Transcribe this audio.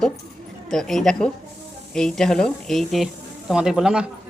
তো এই দেখো, এইটা হলো এই যে তোমাদের বললাম না।